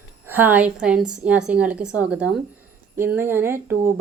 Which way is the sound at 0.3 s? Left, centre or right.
Centre.